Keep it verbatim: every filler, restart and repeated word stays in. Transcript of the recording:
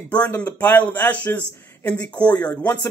Burned on the pile of ashes in the courtyard. Once a